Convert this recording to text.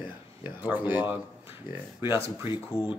Yeah, hopefully. Our vlog. Yeah. We got some pretty cool